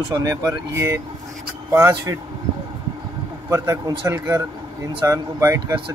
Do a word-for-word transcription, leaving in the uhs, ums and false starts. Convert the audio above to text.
होने पर ये पाँच फीट ऊपर तक उछल कर इंसान को बाइट कर सकते।